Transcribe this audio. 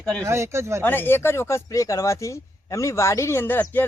કર્યો છે? હા, એક જ વાર. અને એક જ વખત સ્પ્રે કરવાથી એમની વાડીની અંદર અત્યાર